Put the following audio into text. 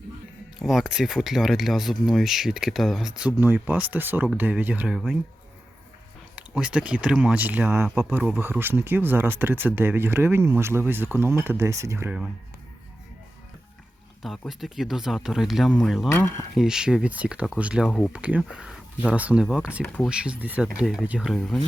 В акції футляри для зубної щітки та зубної пасти 49 гривень. Ось такий тримач для паперових рушників зараз 39 гривень, можливість зекономити 10 гривень. Так, ось такі дозатори для мила і ще відсік також для губки. Зараз вони в акції по 69 гривень.